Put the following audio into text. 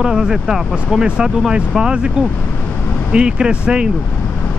Todas as etapas, começar do mais básico e ir crescendo.